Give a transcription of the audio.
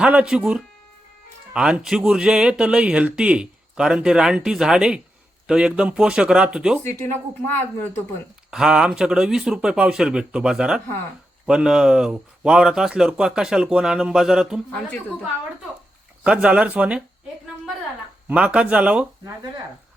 झाला चिगूर. आणि चिगूर जे आहे तर लई हेल्थी आहे, कारण ते रानटी झाड आहे, तर एकदम पोषक राहतो तो. सिटीना खूप महाग मिळतो पण. हा, आमच्याकडं 20 रुपये पावशेर भेटतो बाजारात. पण वावरात असल्यावर कशाला कोण आणन बाजारातून? आमच्या इथं खूप आवडतो. कच झाला रे सोन्या? एक नंबर झाला. माकाच झाला हो.